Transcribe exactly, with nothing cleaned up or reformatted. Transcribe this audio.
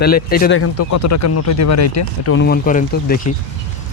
তাহলে এটা দেখেন তো কত টাকার নোট হইতে পারে, এটা একটু অনুমান করেন তো দেখি।